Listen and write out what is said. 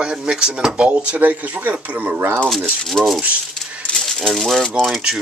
Go ahead and mix them in a bowl today because we're going to put them around this roast, and we're going to